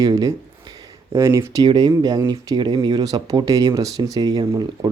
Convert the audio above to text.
വീഡിയോയിൽ നിഫ്റ്റിയുടെയും ബാങ്ക് നിഫ്റ്റിയുടെയും ഈ ഒരു സപ്പോർട്ട് ഏരിയയും റെസിസ്റ്റൻസ് ഏരിയയും നമ്മൾ.